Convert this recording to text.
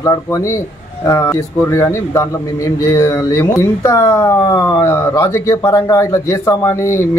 మాట్లాడుకొని చేసుకోరు కానీ దాంట్లో మేము ఏం చేయలేము. ఇంత రాజకీయ పరంగా ఇట్లా చేస్తామని.